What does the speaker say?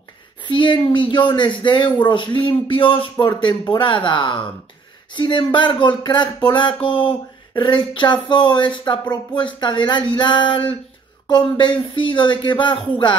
100 millones de euros limpios por temporada. Sin embargo, el crack polaco rechazó esta propuesta del Al Hilal, convencido de que va a jugar.